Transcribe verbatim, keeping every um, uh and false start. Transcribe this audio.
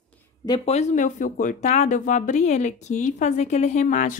Depois do meu fio cortado, eu vou abrir ele aqui e fazer aquele remate.